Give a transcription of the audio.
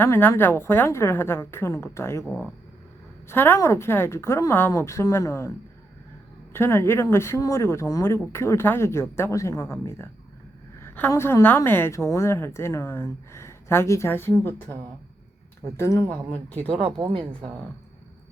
남의 남자하고 호양질을 하다가 키우는 것도 아니고 사랑으로 키워야지. 그런 마음 없으면은 저는 이런 거 식물이고 동물이고 키울 자격이 없다고 생각합니다. 항상 남의 조언을 할 때는 자기 자신부터 어떻는가 한번 뒤돌아보면서.